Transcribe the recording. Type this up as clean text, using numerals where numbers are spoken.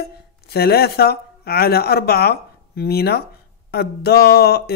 3/4 من الدائرة.